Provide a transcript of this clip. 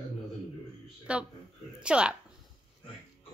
So, chill out.